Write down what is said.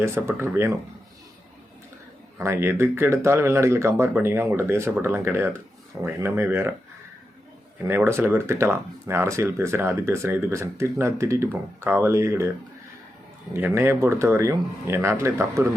தேசப்பற்று வேணும். ஆனால் எதுக்கு எடுத்தாலும் வெளிநாடுகளை கம்பேர் பண்ணிங்கன்னா உங்கள்ட்ட தேசப்பற்றெல்லாம் கிடையாது. உங்கள் எண்ணமே வேறு. என்னை கூட சில பேர் திட்டலாம், நான் அரசியல் பேசுகிறேன், அது பேசுகிறேன், இது பேசுகிறேன். திட்டினா திட்டிட்டு போங்க, கவலையே கிடையாது. என்னையை பொறுத்தவரையும் என் நாட்டில் தப்பு.